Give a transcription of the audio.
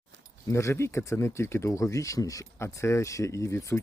Нержавійка – це не тільки довговічність, а це ще і відсутність.